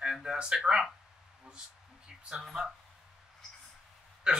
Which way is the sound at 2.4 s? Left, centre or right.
Centre.